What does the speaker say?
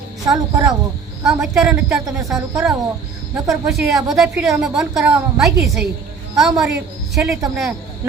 ચાલુ કરાવો કામ અત્યારે ને અત્યારે તમે ચાલુ કરાવો, નકર પછી આ બધા ફીડર અમે બંધ કરાવવા માગી છે. આ અમારી છેલ્લી તમને.